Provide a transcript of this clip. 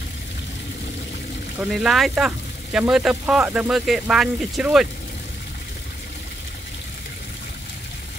កូននេះឡាយតោះចាំមើលទៅផកទៅមើលគេបាញ់គេជ្រួច។